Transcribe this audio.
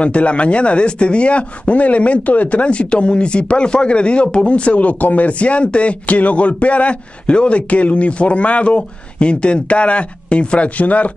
Durante la mañana de este día, un elemento de tránsito municipal fue agredido por un pseudocomerciante, quien lo golpeara luego de que el uniformado intentara infraccionar.